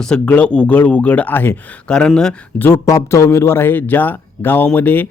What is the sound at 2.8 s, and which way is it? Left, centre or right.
A man's voice, left.